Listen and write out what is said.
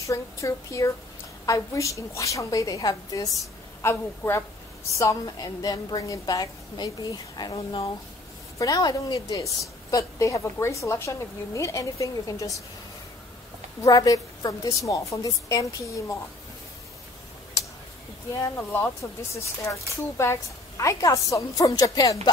Shrink tube here. I wish in Huaqiangbei they have this. I will grab some and then bring it back, maybe. I don't know. For now, I don't need this, but they have a great selection. If you need anything, you can just grab it from this mall, from this MPE mall. Again, a lot of this is there are two bags. I got some from Japan, but